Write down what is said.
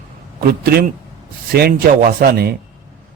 कृत्रिम सेंटच्या वासाने.